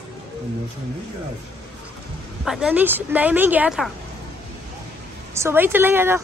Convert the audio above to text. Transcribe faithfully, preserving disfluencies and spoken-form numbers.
तो मौसम नहीं गया आज? पता नहीं, नहीं नहीं गया था, सुबह ही चला गया था।